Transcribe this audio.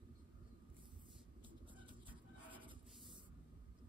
(no speech)